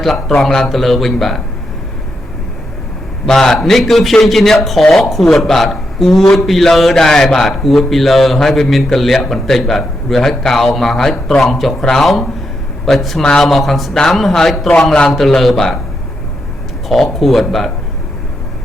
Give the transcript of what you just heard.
ត្រង់ឡើងទៅលើវិញបាទ។ បាទនេះគឺព្យញ្ជនៈខខួតបាទគួចពីលើដែរបាទគួចពីលើហើយវាមានកលៈបន្តិចបាទរួចហើយកោងមកហើយត្រង់ចុះក្រោមបាទស្មើមកខាងស្ដាំហើយត្រង់ឡើងទៅលើបាទខខួតបាទ។